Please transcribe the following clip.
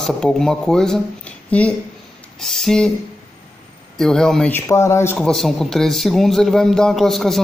Por alguma coisa, e se eu realmente parar a escovação com 13 segundos, ele vai me dar uma classificação.